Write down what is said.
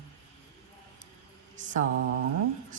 2